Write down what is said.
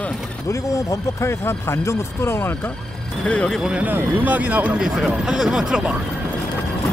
놀이공원 범퍼카에서 한 반 정도 속도라고 할까? 그리고 여기 보면은 음악이 나오는 게 있어요. 한번 음악 틀어봐.